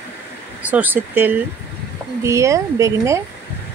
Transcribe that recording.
সর্ষের তেল দিয়ে বেগুনে।